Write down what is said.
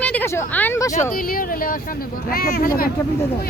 এদিকে আসো, আয়ন বসো। তুই লিও রে সামনে।